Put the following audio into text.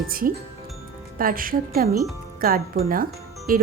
পাট শাকটা আমি কাটবো না।